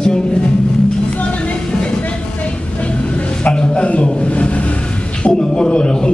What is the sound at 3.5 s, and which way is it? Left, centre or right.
Speech, left.